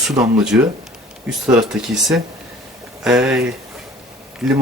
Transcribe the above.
Su damlacığı. Üst taraftaki ise limon.